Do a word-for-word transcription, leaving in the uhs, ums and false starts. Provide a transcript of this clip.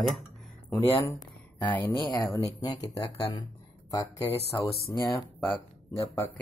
Ya. Kemudian, nah ini eh, uniknya kita akan pakai sausnya pak nggak pakai.